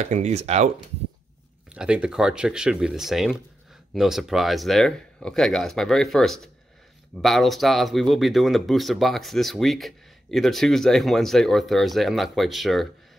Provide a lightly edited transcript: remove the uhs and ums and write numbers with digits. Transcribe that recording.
Checking these out. I think the card trick should be the same. No surprise there. Okay, guys, my very first Battlestylez. We will be doing the booster box this week, either Tuesday, Wednesday, or Thursday. I'm not quite sure.